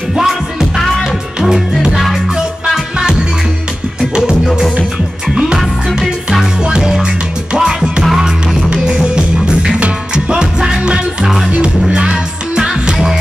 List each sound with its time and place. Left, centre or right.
0.2 s music: centre
0.7 s music: centre
6.6 s music: centre
11.9 s music: centre